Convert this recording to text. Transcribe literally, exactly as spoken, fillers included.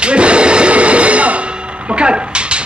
Wait. Okay.